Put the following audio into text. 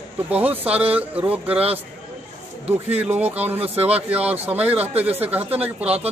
तो बहुत सारे रोगग्रस्त दुखी लोगों का उन्होंने सेवा किया और समय रहते, जैसे कहते ना कि पुरातन।